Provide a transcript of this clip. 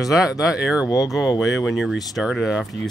Because that error will go away when you restart it after you